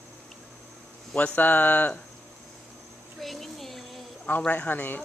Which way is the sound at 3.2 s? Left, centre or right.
Centre.